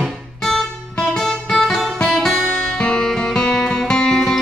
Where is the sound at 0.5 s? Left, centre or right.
Centre.